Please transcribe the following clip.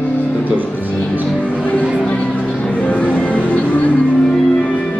Это тоже.